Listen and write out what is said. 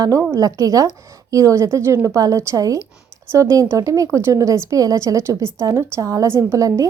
లక్కీగా ఈ రోజైతే జున్ను పాలు వచ్చాయి. సో దీంతో మీకు జున్ను రెసిపీ ఎలా చేయాలో చూపిస్తాను. చాలా సింపుల్ అండి.